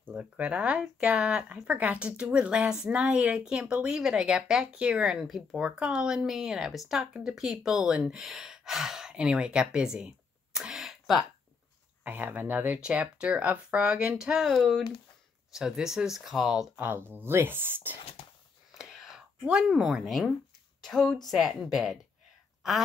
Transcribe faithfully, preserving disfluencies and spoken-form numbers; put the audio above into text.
Look what I've got. I forgot to do it last night. I can't believe it. I got back here and people were calling me and I was talking to people and anyway, it got busy. But I have another chapter of Frog and Toad. So this is called A List. One morning, Toad sat in bed.